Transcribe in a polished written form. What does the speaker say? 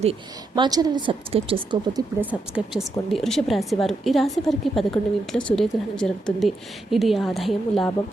మా ఛానల్ని సబ్స్క్రైబ్ చేసుకోకపోతే ఇప్పుడే సబ్స్క్రైబ్ చేసుకోండి. వృషభ రాశి వారు. ఈ రాశి వారికి 11వ ఇంట్లో సూర్యగ్రహణం జరుగుతుంది. ఇది ఆదాయం, లాభం.